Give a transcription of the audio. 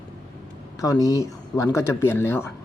เท่านี้วันก็จะเปลี่ยนแล้ว